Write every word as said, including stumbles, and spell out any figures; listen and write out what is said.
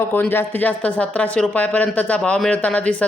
कोण जास्तीत जास्त सतराशे रुपयापर्यंतचा भाव मिळताना दिसत.